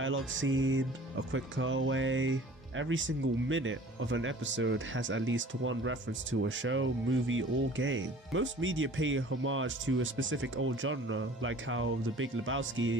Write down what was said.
Dialogue scene, a quick cutaway. Every single minute of an episode has at least one reference to a show, movie, or game. Most media pay homage to a specific old genre, like how The Big Lebowski